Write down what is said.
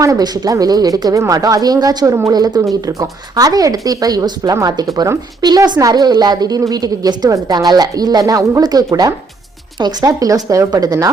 பெட்ஷீட்லாம் வெளியே எடுக்கவே மாட்டோம். அது எங்காச்சும் ஒரு மூலையில் தூங்கிட்டு இருக்கோம். அதை எடுத்து இப்போ யூஸ்ஃபுல்லாக மாற்றிக்க போகிறோம். பில்லோஸ் நிறைய இல்லை, திடீர்னு வீட்டுக்கு கெஸ்ட்டு வந்துட்டாங்கல்ல, இல்லைன்னா உங்களுக்கே கூட எக்ஸ்ட்ரா பில்லோஸ் தேவைப்படுதுன்னா.